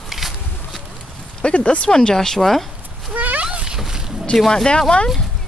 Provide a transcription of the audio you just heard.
Look at this one, Joshua. Do you want that one?